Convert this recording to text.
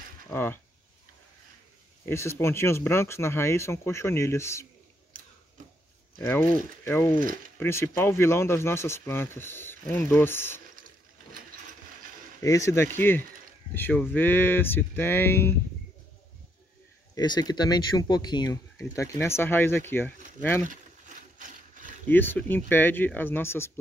Ó. Esses pontinhos brancos na raiz são cochonilhas. É o principal vilão das nossas plantas. Um dos. Esse daqui, deixa eu ver se tem. Esse aqui também tinha um pouquinho. Ele tá aqui nessa raiz aqui, ó. Tá vendo? Isso impede as nossas plantas.